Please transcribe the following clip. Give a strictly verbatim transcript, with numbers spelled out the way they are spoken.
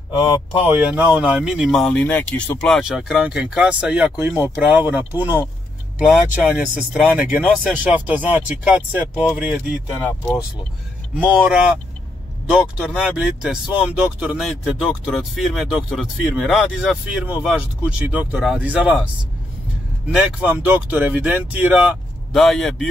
Pao je na onaj minimalni neki što plaća Krankenkassa, iako je imao pravo na puno plaćanje sa strane Genossenschafta, znači kad se povrijedite na poslu. Mora doktor, najbolje idite svom doktoru, ne idite doktor od firme, doktor od firme radi za firmu, vaš kućni doktor radi za vas. Nek vam doktor evidentira da je bio.